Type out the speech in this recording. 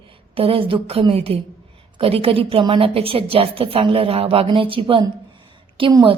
तरच दुःख मिळते. कधीकधी प्रमाणापेक्षा जास्त चांगलं वागण्याची पण किंमत.